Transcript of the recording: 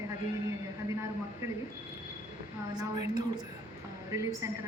16 ಮಕ್ಕಳಿಗೆ ನಾವು ಮೂರು ರಿಲೀಫ್ ಸೆಂಟರ್.